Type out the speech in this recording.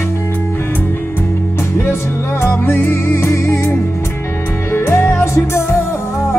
Yes, she loved me. Yes, she does.